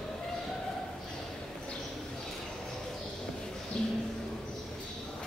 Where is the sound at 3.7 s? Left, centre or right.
Centre.